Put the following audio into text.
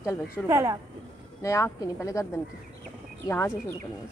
चल भाई शुरू कर। पहले आपकी। नहीं, आँख की नहीं, पहले गर्दन की। यहाँ से शुरू करेंगे।